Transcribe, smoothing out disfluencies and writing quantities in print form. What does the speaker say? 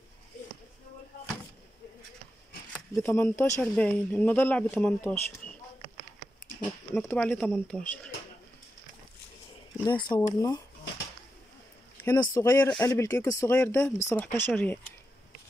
ب18 باين، المضلع ب18، مكتوب عليه 18. ده صورناه. هنا الصغير، قالب الكيك الصغير ده ب17 ريال.